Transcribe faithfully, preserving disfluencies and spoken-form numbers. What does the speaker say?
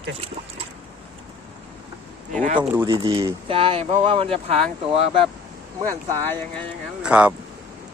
โอ้ต้องดูดี ใช่ เพราะว่ามันจะพรางตัวแบบเหมือนทรายยังไงอย่างนั้นเลย ๆ ครับ